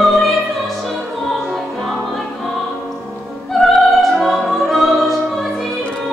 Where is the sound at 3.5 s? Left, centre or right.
Centre.